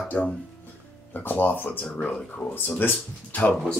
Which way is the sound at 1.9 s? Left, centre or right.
Centre.